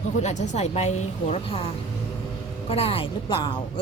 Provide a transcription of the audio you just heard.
บางคนอาจจะใส่ใบโหระพา ก็ได้หรือเปล่า